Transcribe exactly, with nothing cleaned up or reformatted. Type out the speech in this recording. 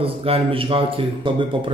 Galime išgauti labai paprastai.